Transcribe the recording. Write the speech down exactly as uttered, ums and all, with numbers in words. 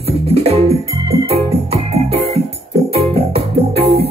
(no speech)